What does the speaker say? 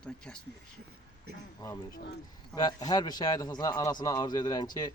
Kəsməyək. Amin inşallah. Və hər bir şəhid atasına, anasına arzu edirəm ki,